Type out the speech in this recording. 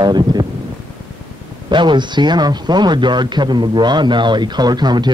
Quality team. That was Siena former guard Kevin McGraw, now a color commentator.